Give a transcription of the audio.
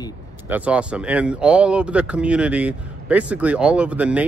That's awesome. And all over the community, basically all over the nation.